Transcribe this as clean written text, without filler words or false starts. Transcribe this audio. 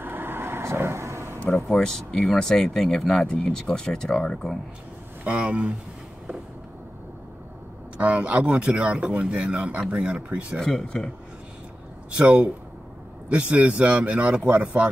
So, but of course, you want to say anything? If not, then you can just go straight to the article. I'll go into the article and then I'll bring out a precept. Okay. So, this is an article out of Fox.